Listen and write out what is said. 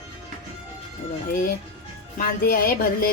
हे बघा, हे मांदे आहे भरले.